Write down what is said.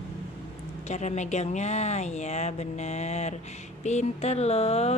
Cara megangnya ya bener. Pinter loh.